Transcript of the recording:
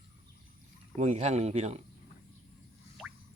เบิ่งอีกครั้งหนึ่งพี่น้อง